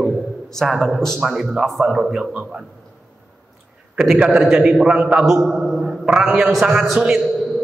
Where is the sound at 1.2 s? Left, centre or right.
Centre.